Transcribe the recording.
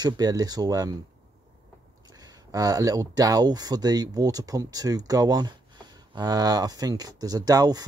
Should be a little dowel for the water pump to go on. I think there's a dowel for